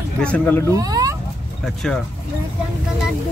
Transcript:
बेसन का लड्डू। अच्छा। बेसन का लड्डू।